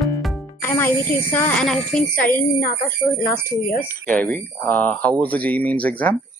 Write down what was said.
I'm Ivy Teresa and I've been studying in Aakash for the last 2 years. Okay, Ivy, how was the JEE Mains exam?